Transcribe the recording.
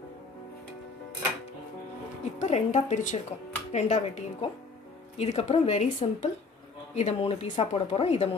இப்போ ரெண்டாக பிரிச்சிருக்கோம், ரெண்டாக வெட்டியிருக்கோம். இதுக்கப்புறம் வெரி சிம்பிள், இதை 3 பீஸாக போட போகிறோம், இதை 3.